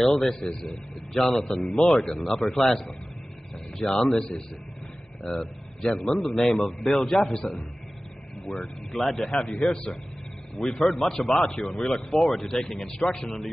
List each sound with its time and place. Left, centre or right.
0.0 s a man's voice: centre